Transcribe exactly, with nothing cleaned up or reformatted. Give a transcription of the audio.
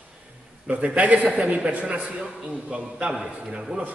Los detalles hacia mi persona han sido incontables y en algunos